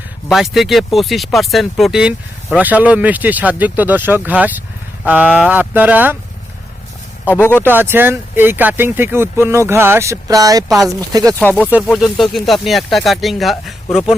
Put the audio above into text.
22 থেকে 25% প্রোটিন, রসালো মিষ্টি স্বাদযুক্ত দর্শক ঘাস। আপনারা অবগত আছেন, এই কাটিং থেকে উৎপন্ন ঘাস প্রায় 5 থেকে 6 বছর পর্যন্ত কিন্তু আপনি একটা কাটিং রোপণ।